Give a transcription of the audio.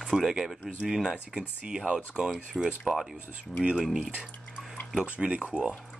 Food I gave it was really nice. You can see how it's going through his body, which is really neat. Looks really cool.